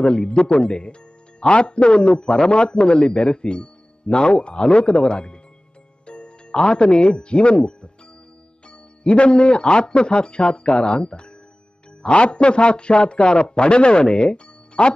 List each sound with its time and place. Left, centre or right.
0.0 s speech: left
2.1 s speech: left